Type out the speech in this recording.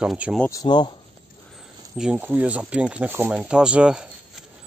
Cię mocno. Dziękuję za piękne komentarze.